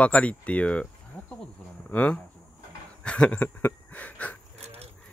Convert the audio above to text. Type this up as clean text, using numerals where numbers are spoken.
かりっていう。うん。